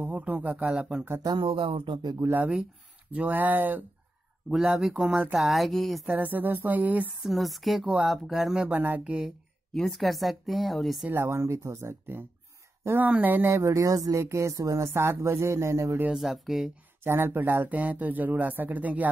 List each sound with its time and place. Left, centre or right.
0.0 s speech: right
1.2 s speech: right
2.2 s speech: right
4.5 s speech: centre
6.0 s speech: right
7.2 s speech: centre
8.6 s speech: right
9.0 s speech: centre
9.8 s speech: centre
11.1 s speech: right
13.5 s speech: right
16.1 s speech: centre
17.0 s speech: right